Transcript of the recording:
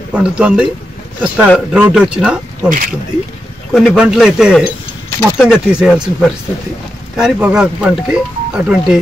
పండుతుంది, కాస్త డ్రౌట్ వచ్చినా పండుతుంది. కొన్ని పంటలు అయితే మొత్తంగా తీసేయాల్సిన పరిస్థితి. కానీ పొగాకు పంటకి అటువంటి